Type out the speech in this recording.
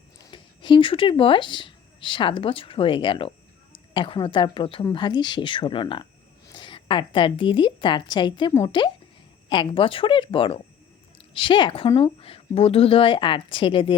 হিংসুটির বয়স 7 বছর হয়ে গেল, এখনও তার প্রথম ভাগই শেষ হলো না। আর তার দিদি তার চাইতে মোটে 1 বছরের বড়। সে এখনও বোধোদয় আর ছেলেদের।